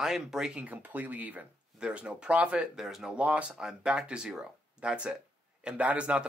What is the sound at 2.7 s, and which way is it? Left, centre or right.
Speech, centre.